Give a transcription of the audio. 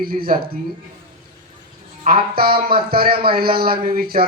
केली जाती. आता म्हाताऱ्या महिलांना मी विचार.